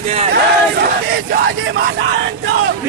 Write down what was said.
शिवाजी महाराजांचा.